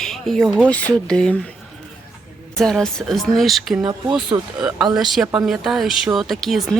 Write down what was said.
І його сюди. Зараз знижки на посуд, але ж я пам'ятаю, що такі знижки.